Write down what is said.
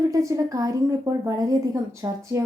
വിട്ട ചില കാര്യങ്ങൾ ഇപ്പോൾ വളരെയധികം ചർച്ചയാകും.